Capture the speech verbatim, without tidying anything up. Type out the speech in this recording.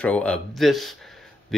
Of this.